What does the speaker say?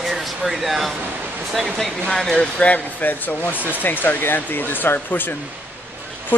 Here and spray down. The second tank behind there is gravity fed, so once this tank started to get empty, it just started pushing.